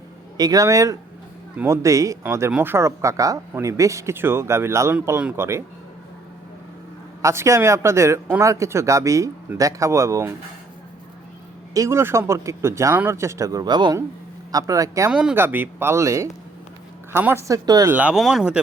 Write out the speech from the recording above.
এই গ্রামের মধ্যেই আমাদের মোশাররফ কাকা, উনি বেশ কিছু গাভী লালন পালন করে। আজকে আমি আপনাদের ওনার কিছু গাভী দেখাবো এবং এগুলো সম্পর্কে একটু জানানোর চেষ্টা করব এবং আপনারা কেমন গাভী পাললে খামার সেক্টরে লাভবান হতে।